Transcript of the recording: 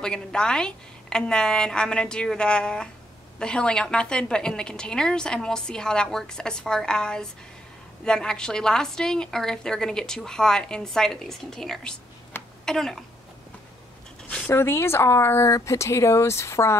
Gonna die, and then I'm gonna do the hilling up method, but in the containers, and we'll see how that works as far as them actually lasting or if they're gonna get too hot inside of these containers. I don't know. So these are potatoes from